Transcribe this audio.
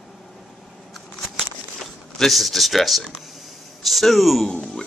This is distressing. So,